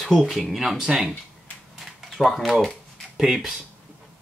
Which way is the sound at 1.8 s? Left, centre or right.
Centre.